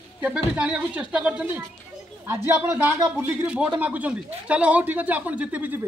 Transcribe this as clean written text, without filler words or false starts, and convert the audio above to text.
କେବେ ବି ଜାଣିବାକୁ ଚେଷ୍ଟା କରିଛନ୍ତି? ଆଜି ଆପଣ ଗାଁ ଗାଁ ବୁଲିକିରି ଭୋଟ ମାଗୁଛନ୍ତି, ଚାଲ ହଉ ଠିକ ଅଛି, ଆପଣ ଜିତି ବି ଯିବେ।